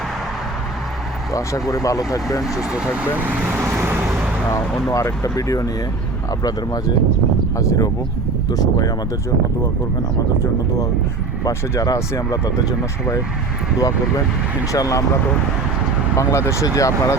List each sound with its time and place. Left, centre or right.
1.3 s speech: left
2.4 s speech: centre
3.5 s vehicle: right
4.9 s speech: left
7.6 s speech: left
8.4 s speech: left
11.4 s speech: left
14.7 s speech: left
16.1 s speech: left